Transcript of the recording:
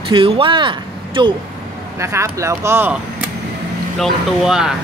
ถือว่าจุ นะครับแล้วก็ ลงตัว